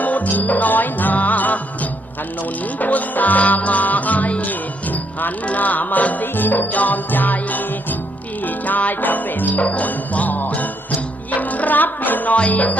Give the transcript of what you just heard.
มุดน้อยนา ขนุนพุทรามาให้ หันหน้ามาสิจอมใจ พี่ชายจะเป็นคนป้อน ยิ้มรับพี่หน่อย